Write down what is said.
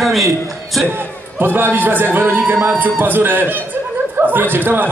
Czy pozbawić was jak Weronikę Marczuk-Pazurę? Zdjęcie, kto ma?